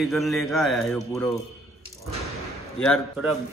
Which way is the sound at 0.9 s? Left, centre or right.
Centre.